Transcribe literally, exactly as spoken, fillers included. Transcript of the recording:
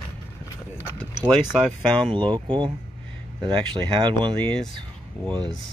The place I found local that actually had one of these was